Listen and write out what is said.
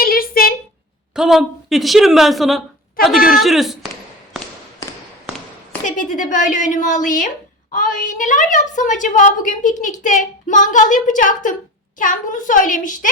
Gelirsin. Tamam, yetişirim ben sana. Hadi görüşürüz. Sepeti de böyle önüme alayım. Ay, neler yapsam acaba bugün piknikte? Mangal yapacaktım. Ken bunu söylemişti.